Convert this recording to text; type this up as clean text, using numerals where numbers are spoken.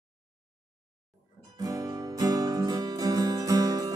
(no speech)